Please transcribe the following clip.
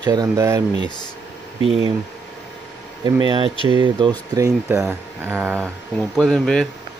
Echar a andar mis Beam MH230. Como pueden ver,